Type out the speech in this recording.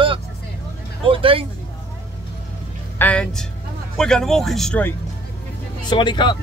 Right, Dean? And we're going to Walking Street. Somebody cup.